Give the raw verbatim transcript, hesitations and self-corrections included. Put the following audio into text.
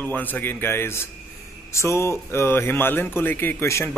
Once again guys, so Himalayan को लेके एक क्वेश्चन।